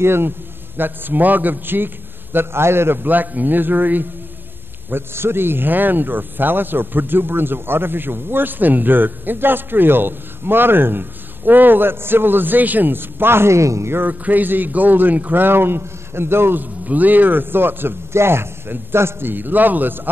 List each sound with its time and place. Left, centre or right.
0.0 s a man's voice: right
0.7 s speech: right
2.3 s a man's voice: right
3.0 s speech: right
5.1 s a man's voice: right
14.2 s speech: right
15.4 s a man's voice: right
16.8 s speech: right
18.1 s a man's voice: right